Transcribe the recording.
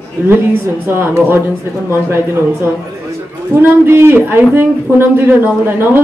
Release हुन्छ, हाम्रो अडियन्सले पनि मन पराइदिनुहुन्छ। Poonam the, I think Poonam the र नवल दाई, नवल।